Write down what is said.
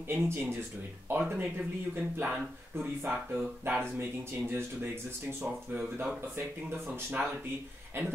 Any changes to it. Alternatively, you can plan to refactor, that is making changes to the existing software without affecting the functionality. Another